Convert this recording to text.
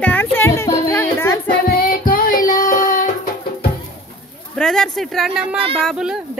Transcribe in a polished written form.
Dance. చెప్పవే చెప్పవే కోయిలా. బ్రదర్స్ ఇటు రండి అమ్మా, బాబులు.